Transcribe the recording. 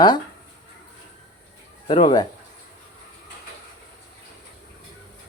हा? तर बाब्या.